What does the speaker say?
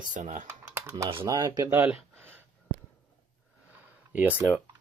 Соответственно, ножная педаль. Если